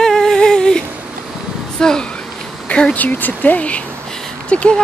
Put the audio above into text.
So, encourage you today to get